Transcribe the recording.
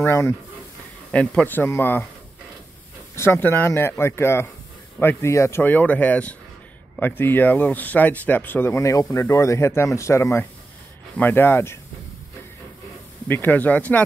Around and put some something on that, like the Toyota has, like the little side steps, so that when they open their door, they hit them instead of my Dodge. Because it's not